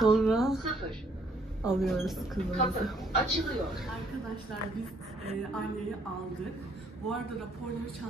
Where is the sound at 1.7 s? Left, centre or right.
Centre.